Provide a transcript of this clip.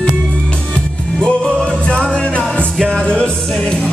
Oh, darling, I just gotta say.